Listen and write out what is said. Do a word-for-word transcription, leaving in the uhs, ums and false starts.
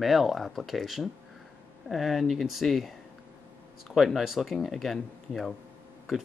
Mail application, and you can see it's quite nice looking. Again, you know, good.